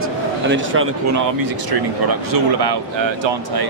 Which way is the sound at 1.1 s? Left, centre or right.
Right.